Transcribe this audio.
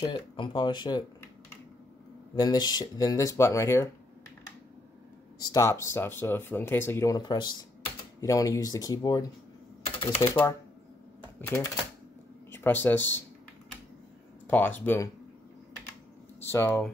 It, unpause it. Then this button right here stops stuff. So if in case like you don't want to press, you don't want to use the keyboard, the spacebar, right here, just press this, pause, boom. So.